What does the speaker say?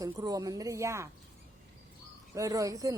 สวนครัวมันไม่ได้ยาก โรยๆก็ขึ้น